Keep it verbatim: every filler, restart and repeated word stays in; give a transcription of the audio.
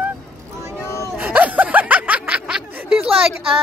He's like, uh.